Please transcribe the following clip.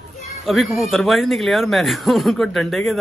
अभी कबूतर बाहर निकले और मैंने उनको डंडे के।